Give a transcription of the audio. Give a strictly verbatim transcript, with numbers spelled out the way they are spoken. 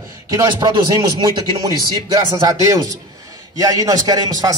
Que nós produzimos muito aqui no município, graças a Deus. E aí nós queremos fazer.